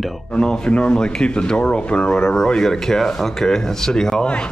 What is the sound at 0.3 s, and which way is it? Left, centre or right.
Speech, centre.